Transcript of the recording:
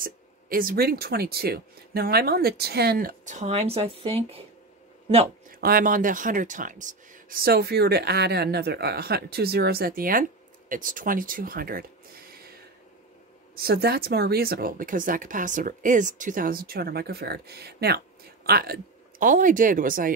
is reading 22. Now I'm on the 10 times, I think. No, I'm on the 100 times. So if you were to add another two zeros at the end, it's 2200. So that's more reasonable because that capacitor is 2200 microfarad. Now, all I did was I